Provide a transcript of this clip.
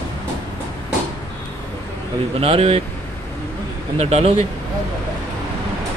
अभी बना रहे हो एक, अंदर डालोगे?